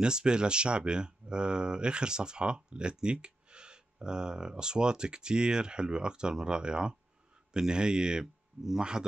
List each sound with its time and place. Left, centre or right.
0.0 s a man's voice: right